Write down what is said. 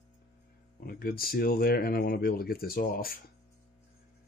Want a good seal there, and I want to be able to get this off.